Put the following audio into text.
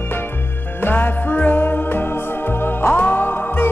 My friends all.